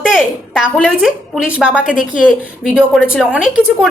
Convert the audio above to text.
তাহলে ওই যে পুলিশ বাবাকে দেখিয়ে ভিডিও করেছিল, অনেক কিছু।